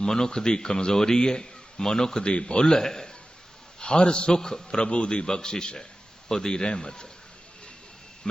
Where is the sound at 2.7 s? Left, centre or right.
Centre.